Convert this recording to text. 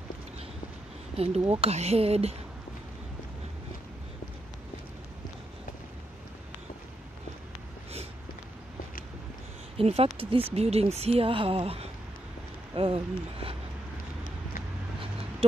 And walk ahead. In fact, these buildings here are